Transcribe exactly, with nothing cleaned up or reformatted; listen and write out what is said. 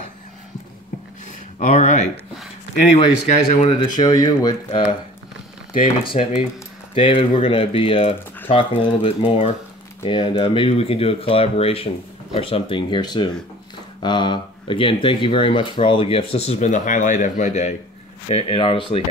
All right. Anyways, guys, I wanted to show you what uh, David sent me. David, we're gonna be uh, talking a little bit more, and uh, maybe we can do a collaboration or something here soon. Uh, again, thank you very much for all the gifts. This has been the highlight of my day. It, it honestly has.